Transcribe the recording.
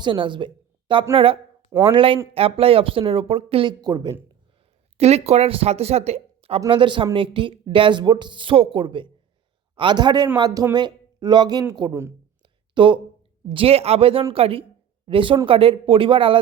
Option আসবে। তো আপনারা অনলাইন অ্যাপ্লাই অপশানের ওপর ক্লিক করবেন। ক্লিক করার সাথে সাথে আপনাদের সামনে একটি ড্যাশবোর্ড শো করবে। আধারের মাধ্যমে লগ ইন করুন। তো যে আবেদনকারী রেশন কার্ডের পরিবার আলাদা।